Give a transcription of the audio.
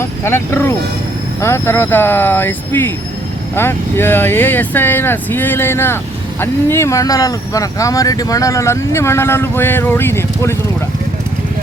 Collector, తర్వాత SP, ఏ SI అయినా సిఐలైనా అన్ని మండలాలు, మన కామారెడ్డి మండలాలు అన్ని మండలాలు పోయే రోడ్డు ఇది. పోలీసులు కూడా.